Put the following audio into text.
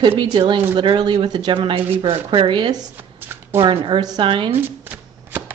Could be dealing literally with a Gemini, Libra, Aquarius, or an earth sign.